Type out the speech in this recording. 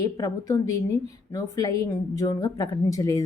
ఏ ప్రభుత్వం దీన్ని no flying జోన్గా ప్రకటించలేదు.